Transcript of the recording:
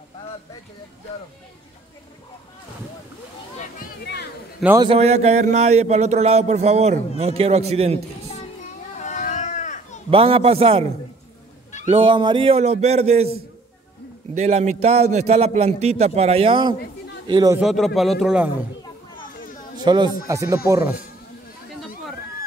No se vaya a caer nadie para el otro lado, por favor. No quiero accidentes. Van a pasar los amarillos, los verdes, de la mitad donde está la plantita para allá y los otros para el otro lado. Solo haciendo porras. Haciendo porras.